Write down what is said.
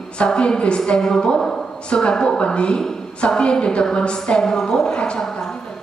giáo viên về STEM Robot, số cán bộ quản lý, giáo viên được tập huấn STEM Robot 287.